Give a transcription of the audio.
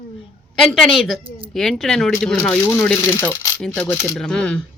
ಎಂಟನೇ ಇದು. ಎಂಟನೇ ನೋಡಿದ್ವಿ ಬಿಡ್ರಿ ನಾವು, ಇವು ನೋಡಿಲ್ರಿ ಇಂಥವು. ಇಂಥವು ಗೊತ್ತಿಲ್ರಿ ನಮ್ಗೆ.